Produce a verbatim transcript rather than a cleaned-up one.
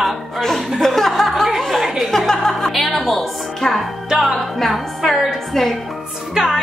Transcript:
Or the moon. Okay, I hate you. Animals. Cat. Dog. Mouse. Bird. Snake. Sky.